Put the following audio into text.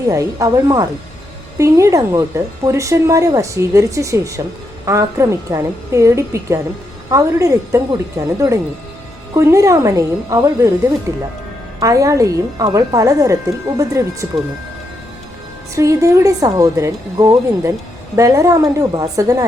അവൾ മാറി. പിന്നീടങ്ങോട്ട് പുരുഷന്മാരെ വശീകരിച്ച ശേഷം ആക്രമിക്കാനും പേടിപ്പിക്കാനും അവരുടെ രക്തം കുടിക്കാനും തുടങ്ങി. കുഞ്ഞുരാമനെയും അവൾ വെറുതെ വിട്ടില്ല. അയാളെയും അവൾ പലതരത്തിൽ ഉപദ്രവിച്ചു പോന്നു. ശ്രീദേവിയുടെ സഹോദരൻ ഗോവിന്ദൻ ബലരാമന്റെ ഉപാസകനായി.